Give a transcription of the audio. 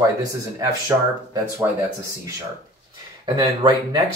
Why this is an F sharp, that's why that's a C sharp. And then right next